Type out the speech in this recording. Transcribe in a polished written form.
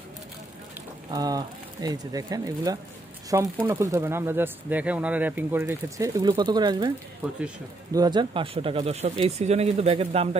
এই যে দেখেন, এগুলা সম্পূর্ণ খুলতে হবে না, আমরা জাস্ট দেখে ওনারা র্যাপিং করে রেখেছে। এগুলো কত করে আসবে? 2500। 2500 টাকা। দর্শক, এই সিজনে কিন্তু ব্যাগের দামটা।